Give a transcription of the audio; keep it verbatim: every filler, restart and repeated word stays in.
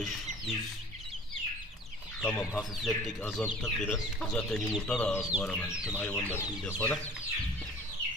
Biz tamam hafiflettik, azalttık biraz. Zaten yumurta da az bu aralar. Bütün hayvanlar tüyde falan.